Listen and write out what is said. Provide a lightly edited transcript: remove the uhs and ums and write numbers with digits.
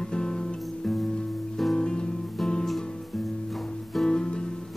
(no speech)